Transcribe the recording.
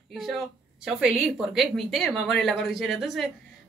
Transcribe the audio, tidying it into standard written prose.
Y yo feliz porque es mi tema, Amor en la Cordillera. Entonces,